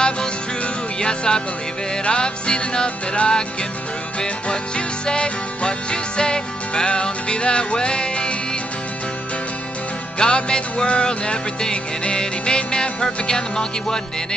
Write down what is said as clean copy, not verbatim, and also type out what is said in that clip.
Bible's true, yes, I believe it. I've seen enough that I can prove it. What you say, it's bound to be that way. God made the world and everything in it. He made man perfect and the monkey wasn't in it.